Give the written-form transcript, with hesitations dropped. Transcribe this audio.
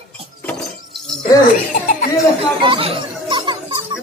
ஏய், கீழே.